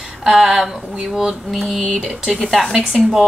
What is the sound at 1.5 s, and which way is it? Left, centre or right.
A woman's voice, centre.